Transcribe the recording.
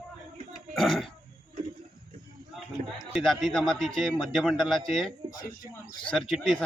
जाती जमातीचे मध्यमंडळाचे सरचिटणीस.